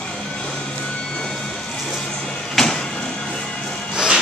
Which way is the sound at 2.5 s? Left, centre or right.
Centre.